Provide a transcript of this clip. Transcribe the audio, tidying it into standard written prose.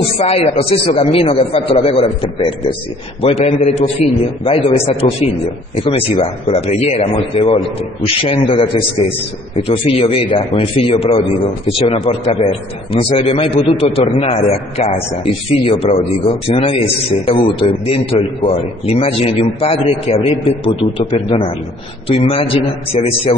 Fai lo stesso cammino che ha fatto la pecora per perdersi. Vuoi prendere tuo figlio? Vai dove sta tuo figlio. E come si va? Con la preghiera molte volte, uscendo da te stesso. Che tuo figlio veda, come il figlio prodigo, che c'è una porta aperta. Non sarebbe mai potuto tornare a casa il figlio prodigo se non avesse avuto dentro il cuore l'immagine di un padre che avrebbe potuto perdonarlo. Tu immagina se avesse avuto